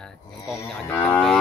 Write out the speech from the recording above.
Những con nhỏ nhất trong cái.